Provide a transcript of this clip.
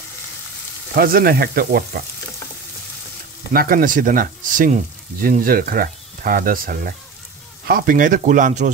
ꯐꯖꯅ ꯍꯦꯛꯇ ꯑꯣꯠꯄ। ꯅꯥꯀꯟ ꯑꯁꯤꯗꯅ ꯁꯤꯡ ꯖꯤꯟꯖꯔ ꯈꯔ ꯊꯥꯗꯁꯜꯂꯦ। ꯍꯥꯞꯄꯤꯉꯩꯗ ꯀꯨꯂꯥꯟꯇ꯭ꯔꯣ।